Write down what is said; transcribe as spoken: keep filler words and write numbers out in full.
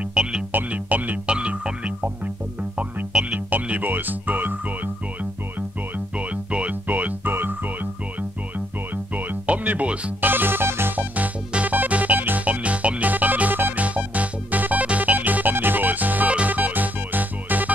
Omni, Omni, Omni, Omni, Omni, Omni, Omni, Omni, Omnibus, Bus, Bus, Bus, Bus, Bus, Bus, Bus, Bus, Bus, Bus, Bus, Bus, Bus, Omnibus, Omni, Omni, Omni, Omni, Omni, Omni, Omni, Omni, Omni, Omnibus, Bus, Bus, Bus, Bus.